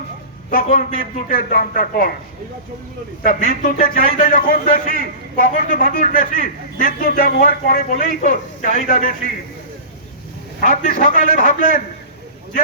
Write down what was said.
তখন বিদ্যুতের দামটা কম। তা বিদ্যুতের চাহিদা যখন বেশি, তখন তো মানুষ বেশি বিদ্যুৎ ব্যবহার করে বলেই তো চাহিদা বেশি। আপনি সকালে ভাবলেন যে